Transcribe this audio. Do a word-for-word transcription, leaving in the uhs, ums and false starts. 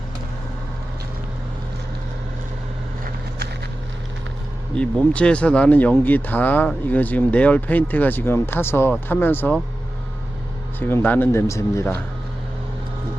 이 몸체에서 나는 연기 다 이거 지금 내열 페인트가 지금 타서 타면서 지금 나는 냄새입니다.